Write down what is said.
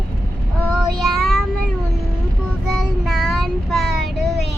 ஓயாமல் உன் புகழ் நான் பாடுவேன்.